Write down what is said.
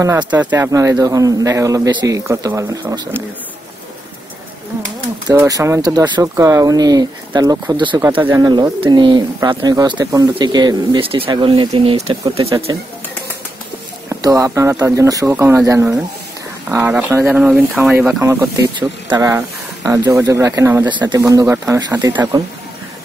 আস্তে আস্তে আপনারা যখন দেখা গেলো বেশি করতে পারবেন, সমস্যা নেই। তো সম্মানিত দর্শক, উনি তার লক্ষ্য উদ্দেশ্যের কথা জানালো। তিনি প্রাথমিক অবস্থায় 15 থেকে 20টি ছাগল নিয়ে তিনি স্টার্ট করতে চাচ্ছেন। তো আপনারা তার জন্য শুভকামনা জানাবেন। আর আপনারা যারা নবীন খামারি বা খামার করতে ইচ্ছুক তারা যোগাযোগ রাখেন আমাদের সাথে, বন্ধু গোট ফার্মের সাথেই থাকুন।